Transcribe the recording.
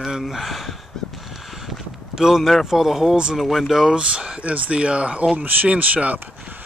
And building there with all the holes in the windows is the old machine shop.